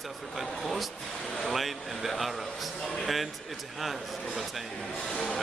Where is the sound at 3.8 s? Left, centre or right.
Centre.